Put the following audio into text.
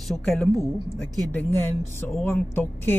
Sukan lembu, okey, dengan seorang toke.